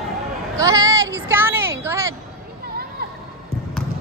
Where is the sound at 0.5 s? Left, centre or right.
Centre.